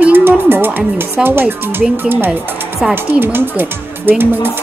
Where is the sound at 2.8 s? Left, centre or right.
Centre.